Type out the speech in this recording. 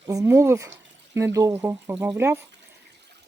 Вмовив недовго, вмовляв.